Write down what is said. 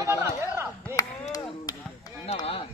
என்னவா?